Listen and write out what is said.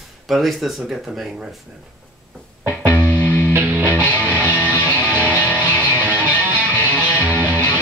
But at least this will get the main riff in.